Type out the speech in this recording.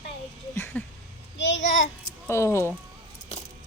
हो.